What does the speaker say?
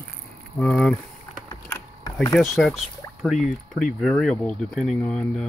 I guess that's pretty variable depending on